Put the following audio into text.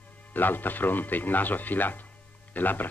L'alta fronte, il naso affilato, le labbra.